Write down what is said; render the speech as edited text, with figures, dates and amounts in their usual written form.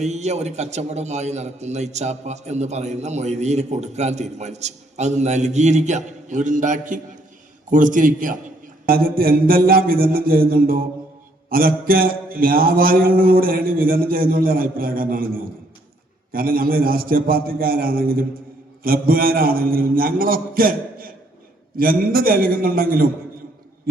ചെറിയ ഒരു കച്ചവടമായി നടത്തുന്ന ഇച്ചാപ്പ എന്ന് പറയുന്ന മൊയ്തീന് കൊടുക്കാൻ തീരുമാനിച്ചു. അത് നൽകിയിരിക്കുക, വീടുണ്ടാക്കി കൊടുത്തിരിക്കുക. രാജ്യത്ത് എന്തെല്ലാം വിതരണം ചെയ്യുന്നുണ്ടോ അതൊക്കെ വ്യാപാരികളിലൂടെയാണ് വിതരണം ചെയ്യുന്നുള്ള ഒരു അഭിപ്രായക്കാരനാണ് ഞാൻ. കാരണം ഞങ്ങൾ രാഷ്ട്രീയ പാർട്ടിക്കാരാണെങ്കിലും ക്ലബ്ബുകാരാണെങ്കിലും ഞങ്ങളൊക്കെ എന്ത് നൽകുന്നുണ്ടെങ്കിലും.